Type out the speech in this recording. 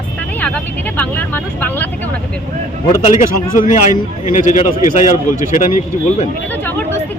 রাস্তা নেই। আগামী দিনে বাংলার মানুষ বাংলা থেকে ওনাকে বের করবে। ভোটার তালিকা সংশোধনী আইন এনেছে, যেটা এসআইআর বলছে, সেটা নিয়ে কিছু বলবেন? এটা তো জবরদস্তি।